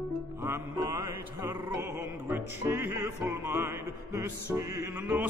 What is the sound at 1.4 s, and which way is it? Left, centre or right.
Music, left.